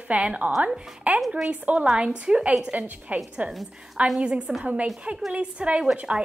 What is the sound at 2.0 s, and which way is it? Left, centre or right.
Speech, centre.